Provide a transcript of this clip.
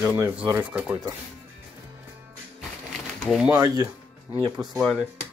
Ядерный взрыв какой-то. Бумаги мне прислали.